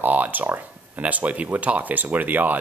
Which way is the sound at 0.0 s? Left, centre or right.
Right.